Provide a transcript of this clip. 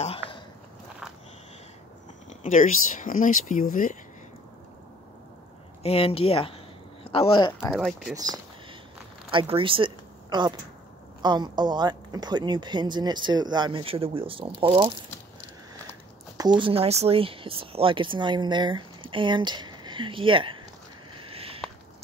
There's a nice view of it. And yeah, I like this. I grease it up a lot and put new pins in it so that I make sure the wheels don't fall off. Pulls nicely. It's like it's not even there. And yeah.